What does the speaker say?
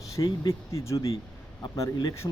সেই ব্যক্তি যদি আপনার ইলেকশন